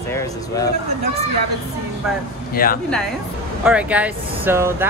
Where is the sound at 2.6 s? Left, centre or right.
Left.